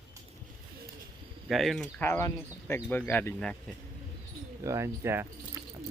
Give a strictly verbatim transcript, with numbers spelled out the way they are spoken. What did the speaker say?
ગાયોનું ખાવાનું કંઈક બગાડી નાખે. જો અહીંયા.